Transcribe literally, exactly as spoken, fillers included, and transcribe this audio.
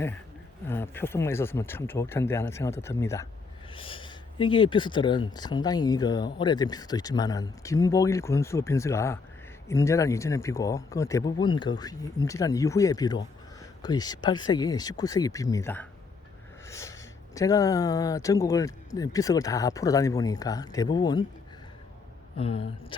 어, 표석만 있었으면 참 좋을 텐데 하는 생각도 듭니다. 여기 비석들은 상당히 그 오래된 비석도 있지만은 김복일 군수 빈스가 임진왜란 이전의 비고 그 대부분 그 임진왜란 이후의 비로 거의 십팔 세기, 십구 세기 비입니다. 제가 전국을 비석을 다 풀어 다니 보니까 대부분 어,